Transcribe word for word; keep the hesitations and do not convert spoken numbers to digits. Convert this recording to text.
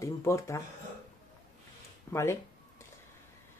Te importa, ¿vale?